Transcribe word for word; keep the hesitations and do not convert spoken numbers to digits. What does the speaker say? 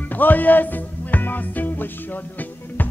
Oh yes, we must, we should.